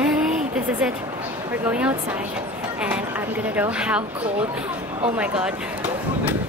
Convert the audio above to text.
This is it. We're going outside and I'm gonna know how cold. Oh my god.